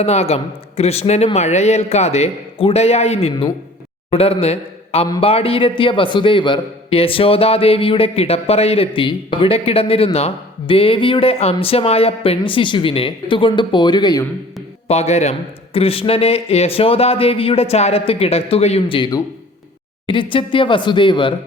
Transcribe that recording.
നാഗം കൃഷ്ണന് മഴയേൽക്കാതെ കുടയായി നിന്നു. തുടർന്ന് അമ്പാടിയിലെത്തിയ വസുദേവർ യശോദാദേവിയുടെ കിടപ്പറയിലെത്തി അവിടെ കിടന്നിരുന്ന ദേവിയുടെ അംശമായ പെൺശിശുവിനെ എടുത്തുകൊണ്ടു പോരുകയും പകരം കൃഷ്ണനെ യശോദാദേവിയുടെ ചാരത്ത് കിടത്തുകയും ചെയ്തു. തിരിച്ചെത്തിയ വസുദേവർ.